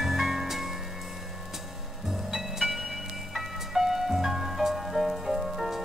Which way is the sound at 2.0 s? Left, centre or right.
Centre.